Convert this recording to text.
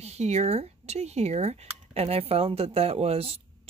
Here to here, and I found that that was